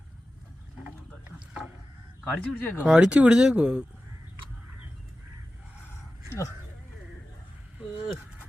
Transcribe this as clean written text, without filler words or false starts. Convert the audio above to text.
കടിച്ചു പിടിച്ചേക്കോ. കടിച്ചു പിടിച്ചേക്കോ.